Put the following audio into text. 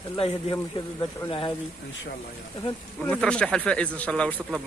الله يهديهم الشبيبة تاعنا هذه. ان شاء الله يا رب. فهمت؟ والمترشح الفائز ان شاء الله واش تطلب؟